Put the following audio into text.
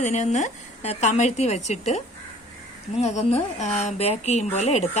ഇതിനെ ഒന്ന് കമഴ്ത്തി വെച്ചിട്ട് നിങ്ങൾക്കൊന്ന് ബേക്ക് ചെയ്യും പോലെ എടുക്കാം.